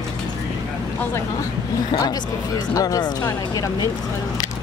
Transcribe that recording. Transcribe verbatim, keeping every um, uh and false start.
I was like, huh? I'm just confused. I'm just trying to get a mint.